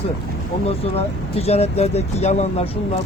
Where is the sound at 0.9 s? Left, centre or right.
Left.